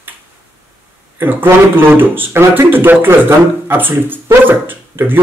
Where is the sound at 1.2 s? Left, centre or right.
Right.